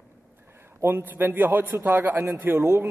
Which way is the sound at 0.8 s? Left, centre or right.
Right.